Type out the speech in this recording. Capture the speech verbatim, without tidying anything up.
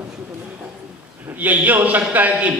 या ये हो सकता है कि।